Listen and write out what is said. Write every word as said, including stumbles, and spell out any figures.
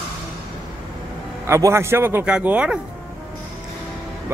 A borrachão vai colocar agora.